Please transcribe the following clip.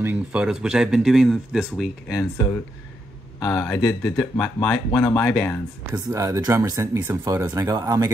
Photos, which I've been doing this week, and so I did my one of my bands because the drummer sent me some photos, and I go, I'll make